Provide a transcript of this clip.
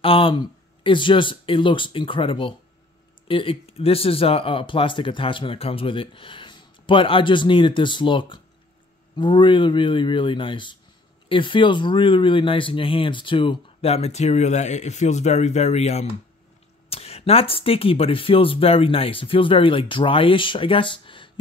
It's just, it looks incredible. This is a plastic attachment that comes with it. But I just needed this look. Really, really, really nice. It feels really, really nice in your hands too, that material. That it feels very, very, not sticky, but it feels very nice. It feels very like dryish, I guess.